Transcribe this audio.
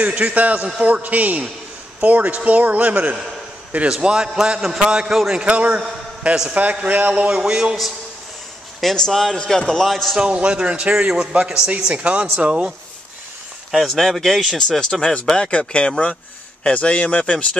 2014 Ford Explorer Limited. It is white platinum tricoat in color, has the factory alloy wheels. Inside it's got the light stone leather interior with bucket seats and console. Has navigation system, has backup camera, has AM/FM stereo.